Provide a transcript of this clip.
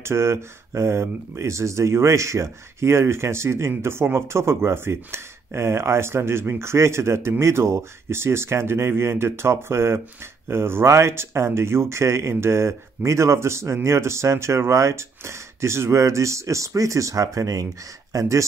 Is the Eurasia. Here you can see in the form of topography. Iceland has been created at the middle. You see Scandinavia in the top right and the UK in the middle of the near the center right. This is where this split is happening, and this